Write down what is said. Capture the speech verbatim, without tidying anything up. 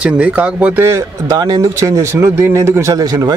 వచ్చింది. కాకపోతే దాన్ని ఎందుకు చేంజ్ చేసిండ్రు, దీన్ని ఎందుకు ఇన్స్టాల్ చేసిండ్రు భాయ్?